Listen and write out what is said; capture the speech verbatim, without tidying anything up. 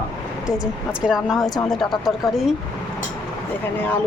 তো এই যে আজকে রান্না হয়েছে আমাদের ডাঁটার তরকারি, এখানে আলু।